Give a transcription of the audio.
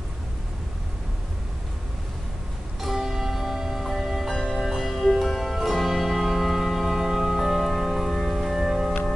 (no speech)